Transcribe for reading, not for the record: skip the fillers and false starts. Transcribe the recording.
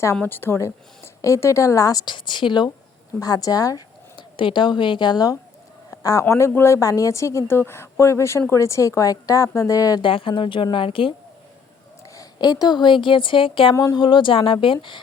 চামচ ধরে। এই তো এটা লাস্ট ছিল ভাজার, তো এটাও হয়ে গেল। অনেকগুলোই বানিয়েছি কিন্তু পরিবেশন করেছি এই কয়েকটা আপনাদের দেখানোর জন্য আর কি। এই তো হয়ে গিয়েছে, কেমন হলো জানাবেন।